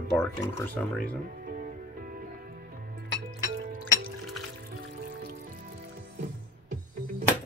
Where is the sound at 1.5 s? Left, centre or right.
Right.